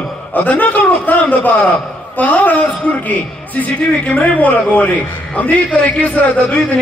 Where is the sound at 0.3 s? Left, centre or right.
Left.